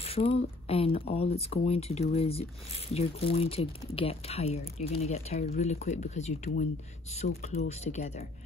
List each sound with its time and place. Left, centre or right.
0.0 s speech: left